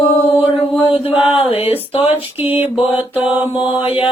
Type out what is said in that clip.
Урву два листочки, бо то моя.